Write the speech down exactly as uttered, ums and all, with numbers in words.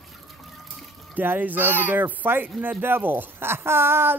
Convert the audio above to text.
Daddy's over there fighting the devil. Ha ha!